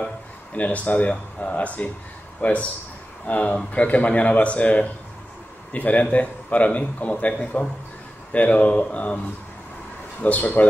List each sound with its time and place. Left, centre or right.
0.6 s a man's voice: left
10.2 s speech: left